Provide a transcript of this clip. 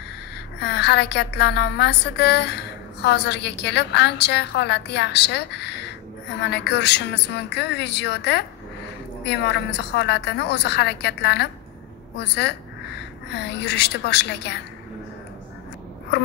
Harakatlanolmas edi. Hozirga kelib ancha holati yaxshi. Mana ko'rishimiz mumkin videoda bemorimizni holatini, o'zi harakatlanib, o'zi yurishni boshlagan.